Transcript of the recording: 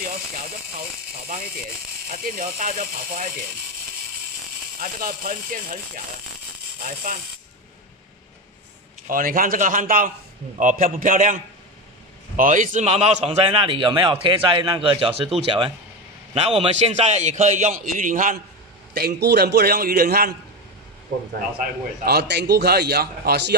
流小就跑慢一点，啊，电流大就跑快一点。啊，这个喷溅很小，来放。哦，你看这个焊道，哦，漂不漂亮？哦，一只毛毛虫在那里，有没有贴在那个90度角啊？然后我们现在也可以用鱼鳞焊，电菇能不能用鱼鳞焊？老师会。哦，电菇可以哦，哦，需要。